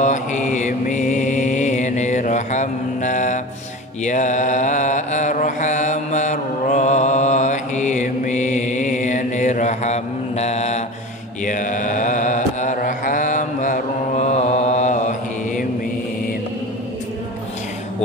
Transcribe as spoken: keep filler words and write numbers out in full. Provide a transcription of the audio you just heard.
Rahimin irhamna ya arhamar rahimin irhamna ya arhamar rahimin.